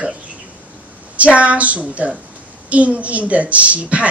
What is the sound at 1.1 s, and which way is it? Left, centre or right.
A woman's voice, right.